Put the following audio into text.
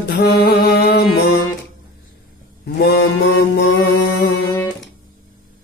ध म म म म।